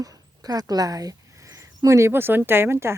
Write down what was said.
คักหลาย มื้อนี้บ่สนใจมันจ้ะ